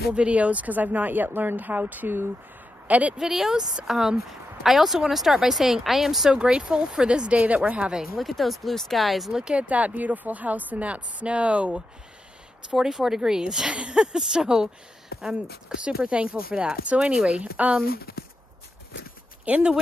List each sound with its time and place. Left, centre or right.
0.1 s speech: right
3.2 s speech: centre
6.3 s speech: right
8.2 s speech: centre
9.3 s speech: centre
9.7 s speech: right
12.7 s speech: centre; by 17.8 s right
19.5 s speech: right